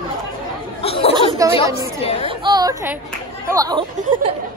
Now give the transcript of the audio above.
This is going on YouTube. Oh, okay. Hello.